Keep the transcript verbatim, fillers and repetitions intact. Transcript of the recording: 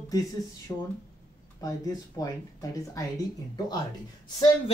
This is shown by this point, that is I D into R D. Same way.